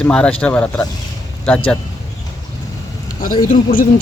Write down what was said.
महाराष्ट्रभरात राज्यात. आता इथून पुढचे तुमचे.